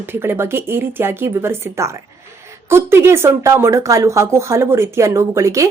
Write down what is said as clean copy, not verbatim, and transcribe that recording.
ಬಗ್ಗೆ ಈ ರೀತಿಯಾಗಿ ವಿವರಿಸಿದ್ದಾರೆ. ಕುತ್ತಿಗೆ, ಸೊಂಟ, ಮೊಣಕಾಲು ಹಾಗೂ ಹಲವು ರೀತಿಯ ನೋವುಗಳಿಗೆ.